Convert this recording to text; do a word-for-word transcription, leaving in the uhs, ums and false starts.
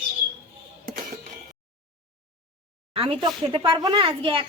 আমি তো খেতে পারবো না আজকে।